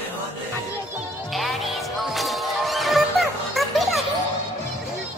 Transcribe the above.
Daddy's home.